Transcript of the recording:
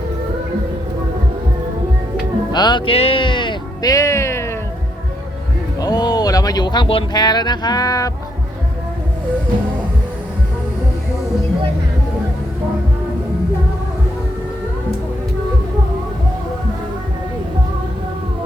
โอเค เต้ โอ้เรามาอยู่ข้างบนแพแล้วนะครับ